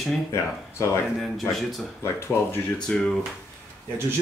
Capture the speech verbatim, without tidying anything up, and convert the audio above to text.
Yeah. So like And then like, jiu-jitsu. Like twelve jiu-jitsu. Yeah, jiu-jitsu.